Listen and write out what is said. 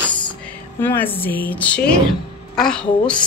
Um azeite, arroz.